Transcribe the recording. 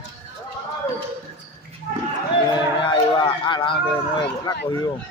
Viene, ahí va, adelante de nuevo, la cogió.